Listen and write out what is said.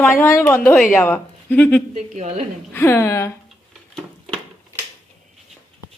মাঝে মাঝে বন্ধ হয়ে যাওয়া। দেখি বলে নাকি। হ্যাঁ।